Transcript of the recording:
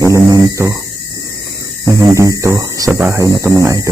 Elemento na nandito sa bahay na to, mga idol.